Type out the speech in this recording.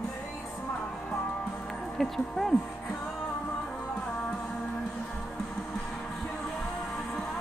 That's your friend.